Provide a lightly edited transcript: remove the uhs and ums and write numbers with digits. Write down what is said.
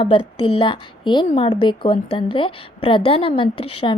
ಬರ್ತಿಲ್ಲ, ಏನು ಮಾಡಬೇಕು ಅಂತಂದರೆ ಪ್ರಧಾನಮಂತ್ರಿ ಶ್ರಮ್.